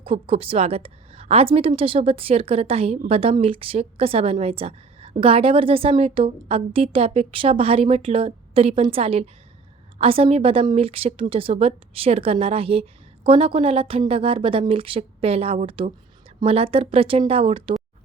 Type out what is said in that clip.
खूप खूप स्वागत. आज मी तुमच्यासोबत शेअर करत आहे बदाम मिल्कशेक कसा बनवायचा. गाड्यावर जसा मिळतो अगदी त्यापेक्षा भारी म्हटलं तरी पण चालेल असा मी बदाम मिल्कशेक तुमच्यासोबत शेअर करणार आहे. कोणाकोणाला थंडगार बदाम मिल्कशेक प्यायला आवडतो? मला तर प्रचंड आवडतो.